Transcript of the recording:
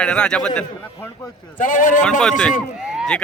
राजाबद्दल कोण पळतोय जे.